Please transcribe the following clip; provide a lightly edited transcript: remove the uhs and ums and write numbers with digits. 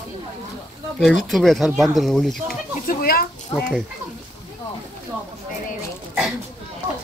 내 유튜브에 잘 만들어서 올려줄게. 유튜브야? 오케이.